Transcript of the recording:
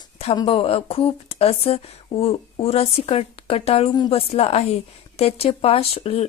थांबव. खूप असं उराशी कटाळून बसला आहे. त्याचे पाश.